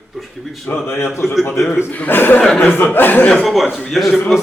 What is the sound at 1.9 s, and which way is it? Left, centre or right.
Speech, left.